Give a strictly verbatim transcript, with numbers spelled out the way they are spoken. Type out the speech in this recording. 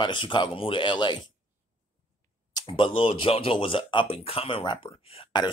Out of Chicago, moved to L A. But Lil JoJo was an up-and-coming rapper out of